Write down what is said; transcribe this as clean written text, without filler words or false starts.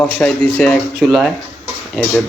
বসাই দিছে এক চুলায়। এই যে।